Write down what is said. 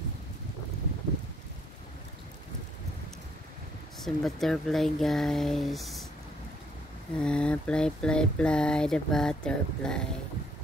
So butterfly, guys. Fly, fly, fly, the butterfly.